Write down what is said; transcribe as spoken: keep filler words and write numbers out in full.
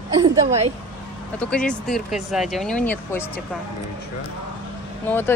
Давай. А только здесь с дыркой сзади, у него нет хвостика. Ну и чё? Ну это.